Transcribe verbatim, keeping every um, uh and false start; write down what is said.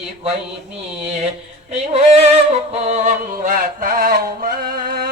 คอยนี้ให้โง่คงว่าเต้ามา